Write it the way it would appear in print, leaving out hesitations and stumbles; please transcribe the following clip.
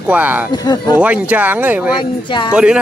Quả hoành tráng này. Hoành tráng. Có đến.